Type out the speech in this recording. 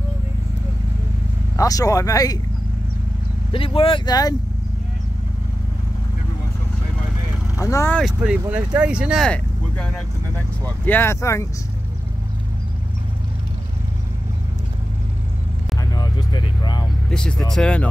That's all right, mate. Did it work then? Everyone's got the same idea. I know, it's pretty one of those days, isn't it? We'll go and open the next one. Yeah, thanks. I know, I just did it brown. This is the turn